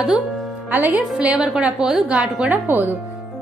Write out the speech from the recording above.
అలాగే ఫ్లేవర్ కూడా పోదు, ఘాటు కూడా పోదు.